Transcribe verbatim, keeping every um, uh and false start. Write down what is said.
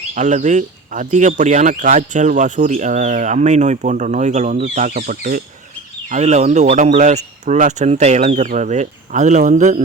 அல்லது அதிகப்படியான காய்ச்சல், வசூரி, அம்மை நோய் போன்ற நோய்கள் வந்து தாக்கப்பட்டு அதில் வந்து உடம்புல ஃபுல்லாக ஸ்ட்ரென்த்தை இழந்துடுறது. அதில் வந்து.